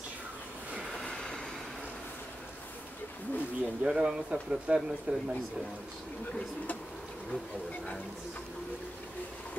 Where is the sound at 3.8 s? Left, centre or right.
Centre.